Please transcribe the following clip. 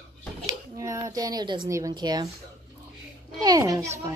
Yeah, Daniel doesn't even care. Yeah, it's fine.